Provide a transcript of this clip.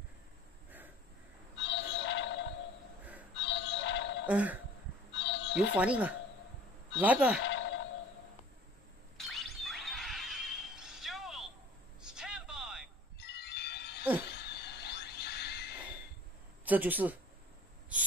有反应了，来吧。这就是。